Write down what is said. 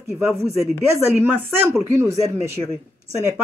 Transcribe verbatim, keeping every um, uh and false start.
Qui va vous aider. Des aliments simples qui nous aident, mes chéris. Ce n'est pas